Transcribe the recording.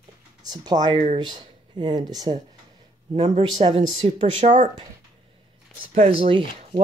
Suppliers, and it's a number 7 super sharp, supposedly.